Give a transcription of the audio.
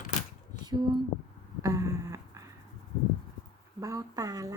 ช่วง เบ้าตา